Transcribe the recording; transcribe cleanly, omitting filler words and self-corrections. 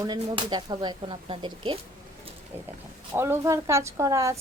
মধ্যে দেখাবো এখন আপনাদেরকে। এই দেখেন, অল ওভার কাজ করা।